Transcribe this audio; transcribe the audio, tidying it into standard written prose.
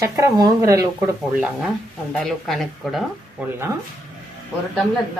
சர்க்கரை முழுங்குற அளவுக்கு கூட போடலாங்க. அந்த அளவுக்கு கணக்கு கூட போடலாம். ஒரு டம்ளர்.